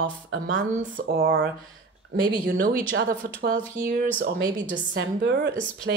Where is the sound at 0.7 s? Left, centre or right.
Right.